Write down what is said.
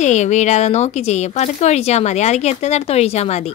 ചെയ്യും, വീഴാതെ നോക്കി ചെയ്യും. അപ്പോൾ അതൊക്കെ ഒഴിച്ചാൽ മതി, അതൊക്കെ എത്തുന്നിടത്ത് ഒഴിച്ചാൽ മതി.